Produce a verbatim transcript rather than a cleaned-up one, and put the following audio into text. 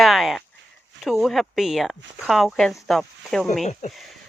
ได้อะ Too happy อะ How can stop? Tell me.